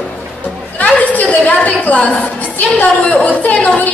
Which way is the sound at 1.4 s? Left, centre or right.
Left.